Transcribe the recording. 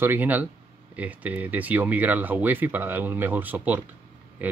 Original decidió migrar la UEFI para dar un mejor soporte.